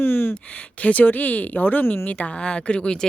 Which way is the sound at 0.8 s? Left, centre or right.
Left.